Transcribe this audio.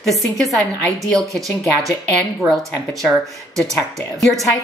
The sink is an ideal kitchen gadget and grill temperature detective. Your